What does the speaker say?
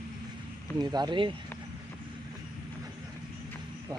Pengitare.